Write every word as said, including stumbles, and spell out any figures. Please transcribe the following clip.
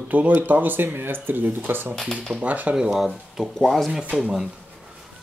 Tô no oitavo semestre de Educação Física bacharelado, tô quase me formando.